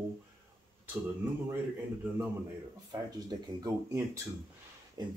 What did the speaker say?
To the numerator and the denominator, factors that can go into. And